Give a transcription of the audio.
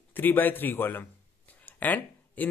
3 by 3 column. And in